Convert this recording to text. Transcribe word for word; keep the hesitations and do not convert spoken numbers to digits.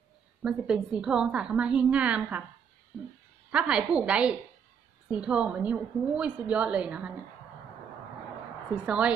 มันจะเป็นสีทองสาเข้ามาให้งามค่ะ ถ้าไผ่ปลูกได้ สีทองแบบนี้โอ้โหสุดยอดเลยนะคะเนี่ย สีซ้อย